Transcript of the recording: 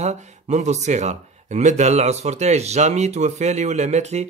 منذ الصغر، نمدها للعصفور تاعي jamais توفى لي ولا مات لي.